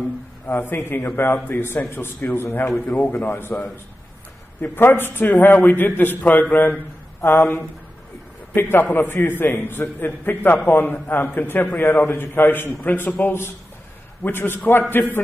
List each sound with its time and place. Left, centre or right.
0.5 s a man's voice: left
3.2 s a man's voice: left